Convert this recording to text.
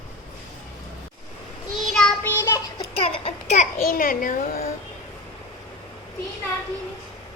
Tina, Tina.